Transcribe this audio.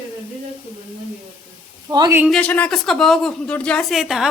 ಹೋಗಿ ಇಂಜೆಕ್ಷನ್ ಹಾಕಿಸ್ಕೊ ಹೋಗು, ದುಡ್ಡು ಜಾಸ್ತಿ ಆಯ್ತಾ?